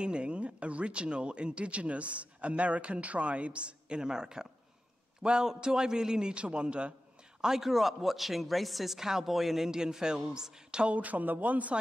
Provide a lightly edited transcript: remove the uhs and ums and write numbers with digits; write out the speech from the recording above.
Original indigenous American tribes in America. Well, do I really need to wonder? I grew up watching racist cowboy and Indian films told from the one-sided